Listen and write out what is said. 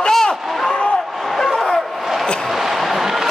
Da!